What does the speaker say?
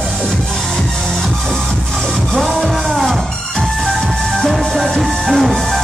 Voilà.